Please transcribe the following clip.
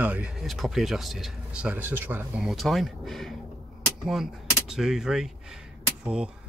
It's properly adjusted. So let's just try that one more time. 1, 2, 3, 4.